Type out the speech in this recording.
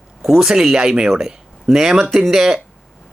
കൂസലില്ലായ്മയോടെ നിയമത്തിന്റെ